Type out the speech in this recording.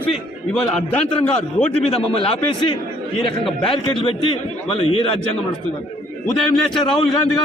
ఇవాళ అర్ధాంతరంగా రోడ్డు మీద మమ్మల్ని ఆపేసి ఈ రకంగా బ్యారికేడ్లు పెట్టి వాళ్ళు ఏ రాజ్యాంగం నడుస్తున్నారు? ఉదయం లేచే రాహుల్ గాంధీ గారు.